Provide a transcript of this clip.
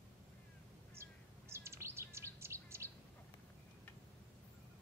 (no speech)